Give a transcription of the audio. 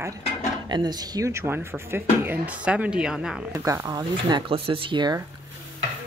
And this huge one for 50 and 70 on that one. I've got all these necklaces here.